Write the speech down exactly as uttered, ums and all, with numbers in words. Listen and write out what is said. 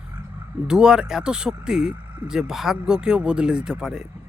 দুয়ার এত শক্তি যে ভাগ্যকেও বদলে দিতে পারে।